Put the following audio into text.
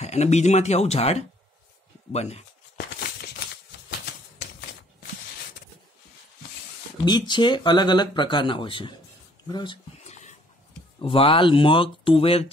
અને બીજમાંથી આવું ઝાડ બને. બીજ છે અલગ અલગ પ્રકારના હોય છે, બરાબર છે. વાલ, મગ, તુવેર.